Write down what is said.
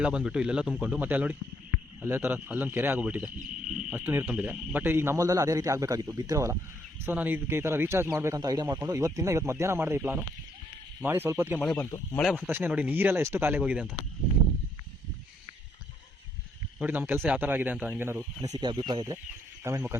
ಎಲ್ಲ ಬಂದುಬಿಟ್ಟು ಇಲ್ಲೆಲ್ಲ ತುಂಬಿಕೊಂಡು, ಮತ್ತೆ ಅಲ್ಲಿ ನೋಡಿ, ಅಲ್ಲೇ ಥರ ಅಲ್ಲೊಂದು ಕೆರೆ ಆಗೋಗ್ಬಿಟ್ಟಿದೆ, ಅಷ್ಟು ನೀರು ತುಂಬಿದೆ. ಬಟ್ ಈಗ ನಮ್ಮಲ್ಲೆಲ್ಲ ಅದೇ ರೀತಿ ಆಗಬೇಕಾಗಿತ್ತು, ಬಿತ್ತಿರೋ ಹೊಲ. ಸೊ ನಾನು ಇದಕ್ಕೆ ಈ ಥರ ರೀಚಾರ್ಜ್ ಮಾಡಬೇಕಂತ ಐಡಿಯಾ ಮಾಡಿಕೊಂಡು ಇವತ್ತು ಮಧ್ಯಾಹ್ನ ಮಾಡಿದೆ ಈ ಪ್ಲಾನು. ಮಾಡಿ ಸ್ವಲ್ಪ ಹೊತ್ತಿಗೆ ಮಳೆ ಬಂತು. ಮಳೆ ಬಂದ ತಕ್ಷಣ ನೋಡಿ ನೀರೆಲ್ಲ ಎಷ್ಟು ಖಾಲಿಯಾಗಿ ಹೋಗಿದೆ ಅಂತ. ನೋಡಿ ನಮ್ಮ ಕೆಲಸ ಯಾವ ಥರ ಆಗಿದೆ ಅಂತ. ನಿಮಗೇನಾದ್ರು ಅನಿಸಿಕೆ ಅಭಿಪ್ರಾಯ ಇದ್ದರೆ ಕಮೆಂಟ್ ಮುಖಾಂತರ.